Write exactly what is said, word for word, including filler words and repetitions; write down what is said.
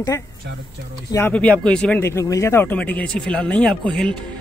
है। चारों चारों यहाँ पे भी आपको एसी वेंट देखने को मिल जाता है। ऑटोमेटिक एसी फिलहाल नहीं है, आपको हिल।